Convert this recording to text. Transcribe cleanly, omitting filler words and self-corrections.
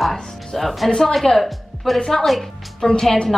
So, and it's not like a, but it's not like from tan to